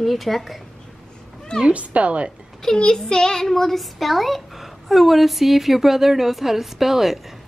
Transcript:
Can you check? You spell it. Can you say it and we'll just spell it? I want to see if your brother knows how to spell it.